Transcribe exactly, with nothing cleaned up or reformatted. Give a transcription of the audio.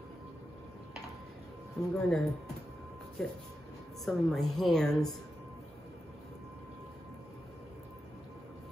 I'm going to get some in my hands.